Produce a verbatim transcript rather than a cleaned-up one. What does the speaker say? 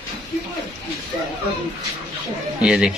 ये देखिए।